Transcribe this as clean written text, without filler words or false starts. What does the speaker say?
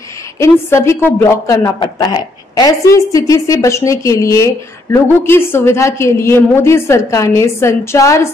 इन सभी को ब्लॉक करना पड़ता है। ऐसी स्थिति से बचने के लिए, लोगों की सुविधा के लिए मोदी सरकार ने संचार।